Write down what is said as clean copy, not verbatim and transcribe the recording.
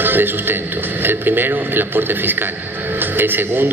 De sustento. El primero, el aporte fiscal. El segundo,